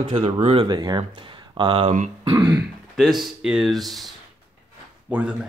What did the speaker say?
To the root of it here. This is where the